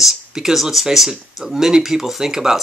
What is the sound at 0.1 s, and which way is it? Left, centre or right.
Speech, centre.